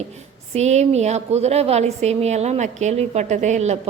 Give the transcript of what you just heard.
சேமியா, குதிரைவாலி சேமியாலாம் நான் கேள்விப்பட்டதே இல்லைப்பா.